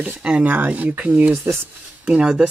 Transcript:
And you can use this, you know, this.